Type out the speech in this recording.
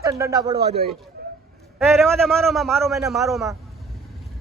દંડા પડવા જોઈએ. એ રેવા દે, મારો માં, મારો મેને, મારો માં.